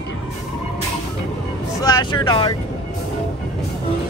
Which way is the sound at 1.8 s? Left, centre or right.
Centre.